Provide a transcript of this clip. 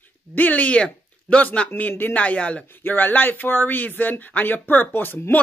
Delay does not mean denial. You're alive for a reason and your purpose must.